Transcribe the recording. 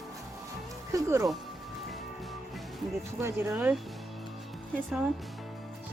흙으로 이게 두 가지를 해서.